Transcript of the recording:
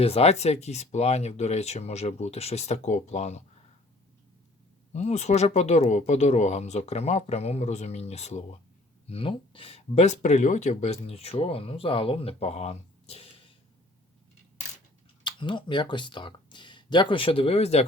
Реалізація якихось планів, до речі, може бути, щось такого плану. Ну, схоже по дорогам, зокрема, в прямому розумінні слова. Ну, без прильотів, без нічого, ну, загалом непогано. Ну, якось так. Дякую, що дивились. Дякую.